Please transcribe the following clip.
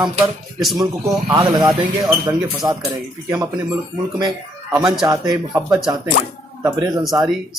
पर इस मुल्क को आग लगा देंगे और दंगे फसाद करेंगे, क्योंकि हम अपने मुल्क में अमन चाहते हैं, मोहब्बत चाहते हैं। तबरेज़ अंसारी।